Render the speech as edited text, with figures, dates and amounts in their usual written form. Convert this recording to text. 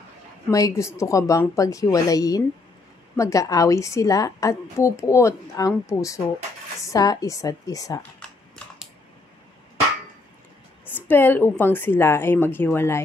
May gusto ka bang paghiwalayin? Mag-aaway sila at pupuot ang puso sa isa't isa. Spell upang sila ay maghiwalay.